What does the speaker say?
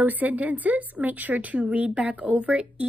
Those sentences, make sure to read back over